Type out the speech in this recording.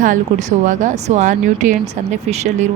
ಹಾಲು ಕುಡಿಸುವಾಗ. ಸೊ ಆ ನ್ಯೂಟ್ರಿಯೆಂಟ್ಸ್ ಅಂದರೆ ಫಿಶಲ್ಲಿರುವ.